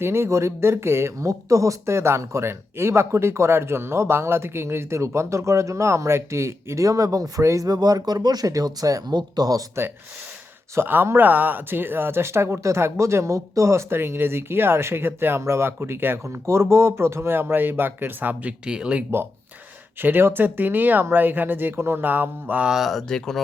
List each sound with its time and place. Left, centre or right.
0.0 s speech: right
7.7 s speech: right
10.8 s speech: right
18.6 s speech: centre
20.0 s speech: right
22.7 s speech: centre